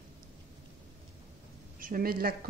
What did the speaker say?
Je mets de la